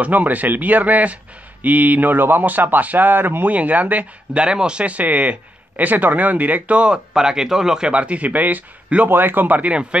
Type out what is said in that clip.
Nombres el viernes y nos lo vamos a pasar muy en grande. Daremos ese torneo en directo para que todos los que participéis lo podáis compartir en Facebook.